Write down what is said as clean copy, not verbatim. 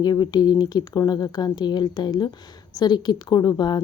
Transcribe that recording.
ಬಿಟ್ಟಿದ್ದೀನಿ ಕಿತ್ಕೊಂಡೋಗಕ್ಕ ಅಂತ ಹೇಳ್ತಾಯಿದ್ಲು. ಸರಿ ಕಿತ್ಕೊಡು ಬಾ.